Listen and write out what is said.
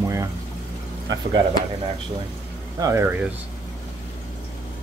I forgot about him, actually. Oh, there he is.